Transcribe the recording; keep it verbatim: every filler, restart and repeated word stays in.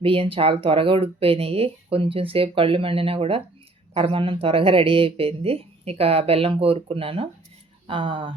బియ్యం చాలా త్వరగా ఉడికిపోయినాయి. కొంచెం సేపు కళ్ళు మండినా కూడా పరమాన్నం త్వరగా రెడీ అయిపోయింది. ఇక బెల్లం కోరుకున్నాను.